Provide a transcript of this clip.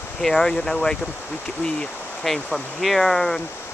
Here, you know, like we came from here and.